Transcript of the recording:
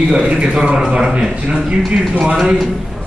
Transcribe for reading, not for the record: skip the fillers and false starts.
이렇게 돌아가는 바람에 지난 일주일 동안의